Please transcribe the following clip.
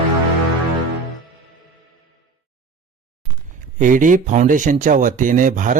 Eddy फाउंडेशनच्या वतीने भारत.